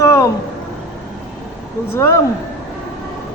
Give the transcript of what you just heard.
Kulsum.